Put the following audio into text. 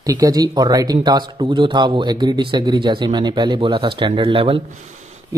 ठीक है जी। और राइटिंग टास्क 2 जो था वो एग्री डिसएग्री, जैसे मैंने पहले बोला था, स्टैंडर्ड लेवल।